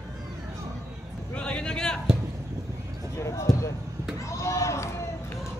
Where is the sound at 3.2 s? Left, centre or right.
Left.